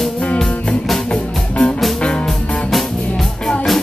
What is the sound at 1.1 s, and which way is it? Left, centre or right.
Music, left.